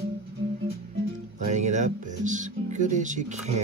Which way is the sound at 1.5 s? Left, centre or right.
Right.